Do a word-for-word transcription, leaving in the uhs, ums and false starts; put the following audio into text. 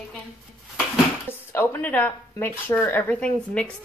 Just open it up, make sure everything's mixed.